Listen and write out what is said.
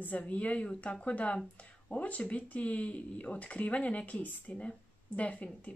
Zavijaju, tako da ovo će biti otkrivanje neke istine, definitivno.